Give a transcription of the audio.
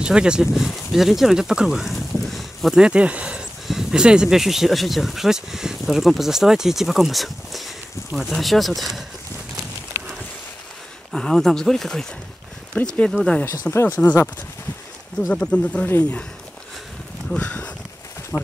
Человек, если без ориентира, идет по кругу. Вот на это я себя ощутил. Пришлось тоже компас доставать и идти по компасу. Вот, а сейчас вот... Ага, вон там взгорье какой-то. В принципе, я иду, да, я сейчас направился на запад. Иду в западном направлении. Уф.